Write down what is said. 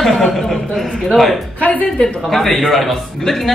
と思ったんですけど、はい、改善点とかも改善点いろいろあります。具体的に。